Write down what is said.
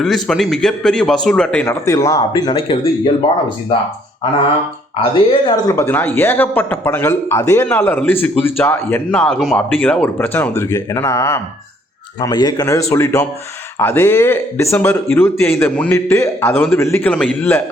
Release பண்ணி மிகப்பெரிய வசூல் வேட்டை நடத்திடலாம் அப்படின்னு நினைக்கிறது இயல்பான விஷயம்தான். ஆனால் அதே நேரத்தில் பார்த்தீங்கன்னா ஏகப்பட்ட படங்கள் அதே நாளில் ரிலீஸு குதிச்சா என்ன ஆகும் அப்படிங்கிற ஒரு பிரச்சனை வந்திருக்கு. என்னன்னா, நம்ம ஏற்கனவே சொல்லிட்டோம், அதே டிசம்பர் 25 முன்னிட்டு அதை வந்து வெள்ளிக்கிழமை இல்லை.